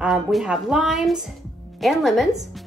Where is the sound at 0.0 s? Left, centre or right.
Centre.